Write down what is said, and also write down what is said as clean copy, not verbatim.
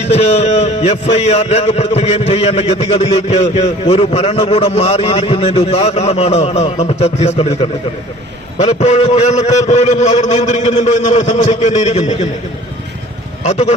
FIR രേഖപ്പെടുത്തുകയും ചെയ്യേണ്ട ഗതികേടിലേക്ക് ഒരു ഭരണകൂടം മാറിയിരിക്കുന്നതിന്റെ ഉദാഹരണമാണ് നമ്മൾ ഛത്തീസ്ഗഡിൽ കണ്ടത്. പലപ്പോഴും കേരളത്തെ പോലും അവർ നിയന്ത്രിക്കുന്നുണ്ടോ എന്ന് നമ്മൾ സംശയിക്കേണ്ടിയിരിക്കുന്നു. അതുകൊണ്ട്.